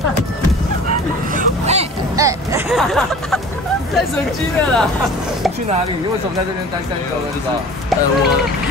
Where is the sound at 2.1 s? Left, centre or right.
Centre.